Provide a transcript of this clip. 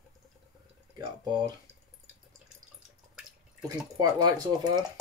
Get that board. Looking quite light so far.